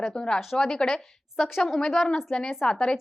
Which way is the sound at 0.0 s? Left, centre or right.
Centre.